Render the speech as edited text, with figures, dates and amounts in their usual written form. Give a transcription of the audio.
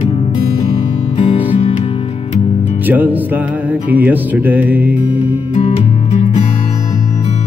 Just like yesterday.